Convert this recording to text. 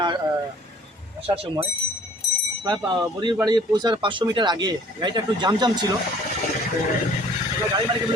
আসার সময় প্রায় বড়ির বাড়ি পৌঁছার 500 মিটার আগে গাড়িটা একটু জাম জাম ছিল। তো গাড়ি মালিক।